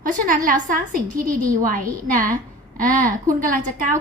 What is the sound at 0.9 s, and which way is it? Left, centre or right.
A woman's voice, right.